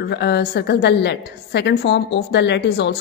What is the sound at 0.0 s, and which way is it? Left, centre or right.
A woman's voice, left.